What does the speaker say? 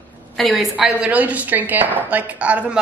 Anyways, I literally just drink it like out of a mug.